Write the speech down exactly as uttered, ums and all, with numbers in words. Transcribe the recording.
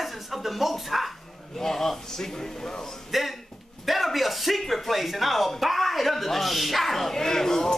Presence of the Most High. Uh-huh. Secret place. Then that'll be a secret place, and I'll abide under the shadow.